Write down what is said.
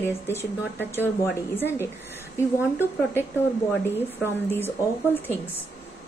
They should not touch our body, isn't it? We want to protect our body from these all things.